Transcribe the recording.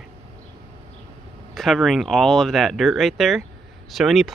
Covering all of that dirt right there. So any